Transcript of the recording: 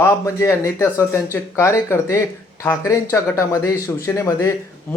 बाब म्हणजे या नेत्यासह त्यांचे कार्यकर्ते ठाकरेंच्या गटामध्ये, शिवसेनेमध्ये.